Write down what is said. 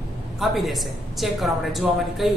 આપી દેશે ચેક કરવા માટે, જો આમાંથી કયું.